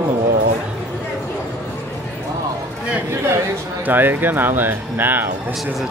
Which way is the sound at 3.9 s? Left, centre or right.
Right.